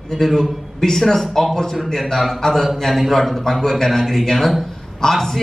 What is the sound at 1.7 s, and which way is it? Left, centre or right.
A man's voice, centre.